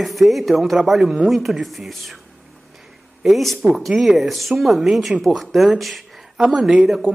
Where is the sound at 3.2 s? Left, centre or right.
Centre.